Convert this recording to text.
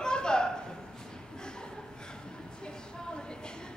Mother! Dear Charlotte.